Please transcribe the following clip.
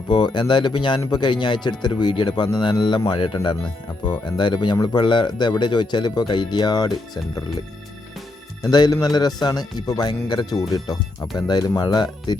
അപ്പോൾ എന്തായാലും ഇപ്പോൾ ഞാനിപ്പോൾ കഴിഞ്ഞ ആഴ്ച എടുത്തൊരു വീഡിയോ എടുപ്പോൾ അന്ന് നല്ല മഴയായിട്ടുണ്ടായിരുന്നു. അപ്പോൾ എന്തായാലും ഇപ്പോൾ നമ്മളിപ്പോൾ ഉള്ള ഇത് എവിടെ ചോദിച്ചാൽ ഇപ്പോൾ കൈലിയാട് സെൻറ്ററിൽ. എന്തായാലും നല്ല രസമാണ്. ഇപ്പോൾ ഭയങ്കര ചൂട് കേട്ടോ. അപ്പോൾ എന്തായാലും മഴ ഇത്തിരി